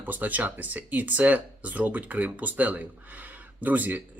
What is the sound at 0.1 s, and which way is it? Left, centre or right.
Speech, right.